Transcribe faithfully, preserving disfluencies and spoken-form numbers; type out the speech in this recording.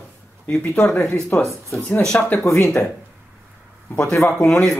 Iubitor de Hristos, să țină șapte cuvinte împotriva comunismului.